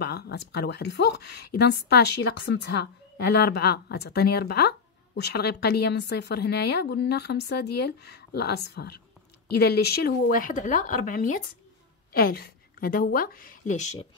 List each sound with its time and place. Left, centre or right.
0.0 s a woman's voice: left